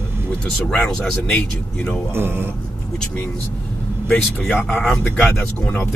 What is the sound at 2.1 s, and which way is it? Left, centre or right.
Speech, right.